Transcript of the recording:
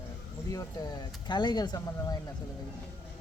முதியோர்ட்ட கலைகள் சம்பந்தமாக என்ன சொல்லுங்க?